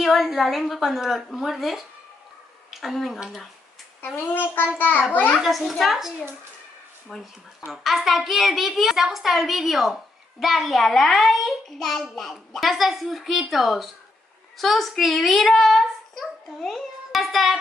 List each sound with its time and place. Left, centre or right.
0.0 s a child's voice: centre
4.3 s a child's voice: left
5.4 s a child's voice: centre
7.6 s a child's voice: centre